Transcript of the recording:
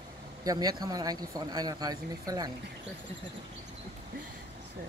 Ja, mehr kann man eigentlich von einer Reise nicht verlangen.